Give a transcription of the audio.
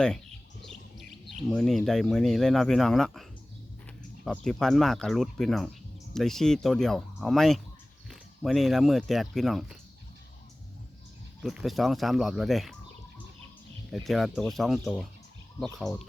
เลย มื้อนี้ได้มื้อนี้เลยเนาะพี่น้องเนาะ รอบที่ผ่านมาก็หลุดพี่น้อง ได้สี่ตัวเดียว เอาไหม มื้อนี้ละมื้อแตกพี่น้อง หลุดไปสองสามรอบแล้วเด้ ได้เทื่อละตัวสองตัว บ่เข้า